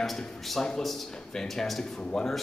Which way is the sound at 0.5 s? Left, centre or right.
Centre.